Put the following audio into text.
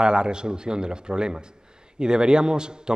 Para la resolución de los problemas. Y deberíamos